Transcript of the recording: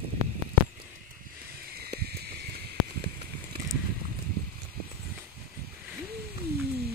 (no speech)